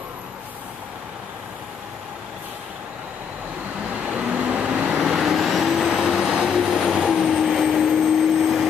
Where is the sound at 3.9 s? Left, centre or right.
Centre.